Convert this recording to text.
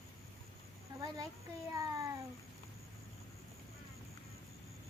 সবাই লাইক করে দাও।